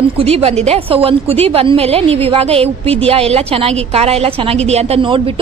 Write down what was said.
ಒಂದು ಕುದಿ ಬಂದಿದೆ. ಸೊ ಒಂದು ಕುದಿ ಬಂದ್ಮೇಲೆ ನೀವು ಇವಾಗ ಉಪ್ಪಿದ್ಯಾ, ಎಲ್ಲ ಚೆನ್ನಾಗಿ ಖಾರ ಎಲ್ಲ ಚೆನ್ನಾಗಿದೆಯಾ ಅಂತ ನೋಡ್ಬಿಟ್ಟು.